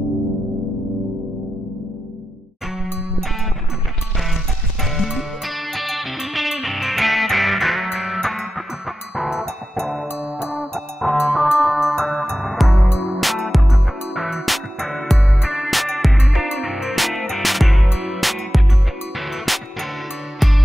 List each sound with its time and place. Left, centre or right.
5.7 s music: centre
11.1 s music: centre
12.0 s music: centre
12.8 s music: right
13.2 s music: centre